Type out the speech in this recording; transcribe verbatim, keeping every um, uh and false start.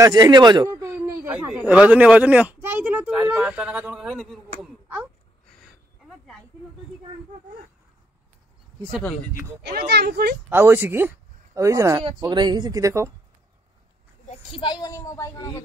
ଏଇ ନିଅ ଭାଉଜ, ଏ ଭାଉଜ ନିଅ, ଭାଉଜ ନିଅ। ଯାଇଥିଲ ତୁ? ଆଉ ଯାଇଥିଲ ତ ଦିଟା ଆଣିଥାନ୍ତ ନା। କିସଟା? ଏବେ ଜାମୁକୋଳି। ଆଉ ଅଛି କି? ଆଉ ହେଇଛି ନା? ପକରେ ହେଇଛି କି ଦେଖ। ଦେଖିପାରିବନି ମୋ ବାଇଗଣ।